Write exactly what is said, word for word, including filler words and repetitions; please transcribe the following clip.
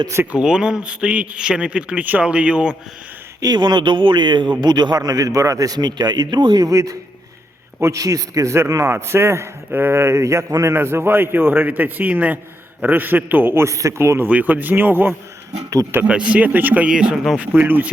Циклон он стоїть, ще не підключали його. І воно доволі буде гарно відбирати сміття. І другий вид очистки зерна — це, е, як вони називають його, гравітаційне решето. Ось циклон, виход з нього. Тут така сіточка є, вон там в пилюці.